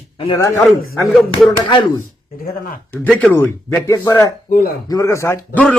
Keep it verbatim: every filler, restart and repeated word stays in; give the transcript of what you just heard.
কারণ আমি গরুটা খাই লই, দেখে লই ব্যক্তি একবারে। ডিমের কাছে ধরুন।